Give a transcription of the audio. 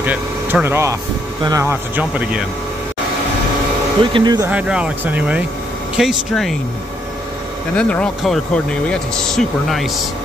Turn it off, then I'll have to jump it again. We can do the hydraulics anyway. Case drain. And then they're all color coordinated. We got these super nice.